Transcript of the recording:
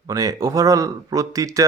মানে ওভারঅল প্রতিটা।